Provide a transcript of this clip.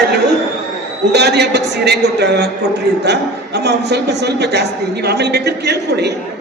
ಉಗಾದಿ ಹಬ್ಬಕ್ಕೆ ಸೀರೆ ಕೊಟ್ರಿ ಅಂತ. ಅಮ್ಮ, ಒಂದ್ ಸ್ವಲ್ಪ ಸ್ವಲ್ಪ ಜಾಸ್ತಿ, ನೀವು ಆಮೇಲೆ ಬೇಕಾದ್ರೆ ಕೇಳ್ಕೊಳ್ಳಿ.